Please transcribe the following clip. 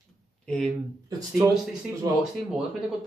It's Steve Warnock made a good